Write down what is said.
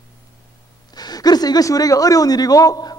그래서 이것이 우리에게 어려운 일이고.